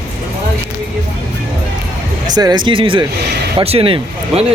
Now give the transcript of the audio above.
Sir, excuse me sir, what's your name?